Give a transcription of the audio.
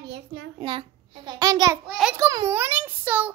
Yes, no? No. Okay. And guys, it's good morning, so.